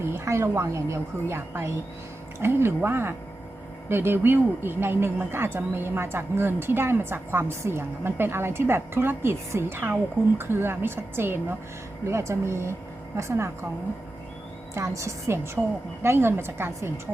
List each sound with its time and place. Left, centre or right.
0.0 s a woman's voice: right
14.8 s a woman's voice: right
15.6 s a woman's voice: centre
16.0 s a woman's voice: right